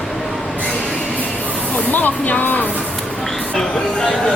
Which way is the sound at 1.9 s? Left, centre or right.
Left.